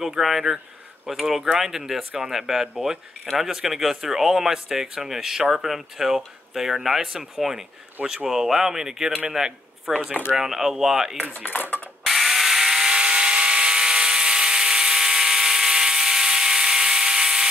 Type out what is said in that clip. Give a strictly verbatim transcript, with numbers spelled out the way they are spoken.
Grinder with a little grinding disc on that bad boy, and I'm just gonna go through all of my stakes and I'm gonna sharpen them till they are nice and pointy, which will allow me to get them in that frozen ground a lot easier.